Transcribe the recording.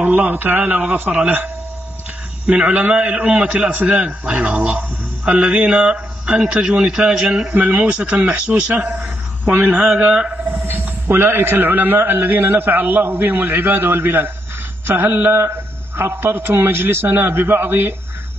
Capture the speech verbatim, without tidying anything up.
الله تعالى وغفر له، من علماء الأمة الأفذاذ رحمه الله الذين أنتجوا نتاجا ملموسة محسوسة، ومن هذا أولئك العلماء الذين نفع الله بهم العباد والبلاد. فهلا عطرتم مجلسنا ببعض.